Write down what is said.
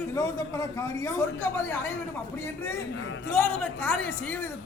திலோதபர காரியம் சொர்க்கபதை அடைய வேண்டும் அப்படி என்று திலோதப காரியம் செய்வது.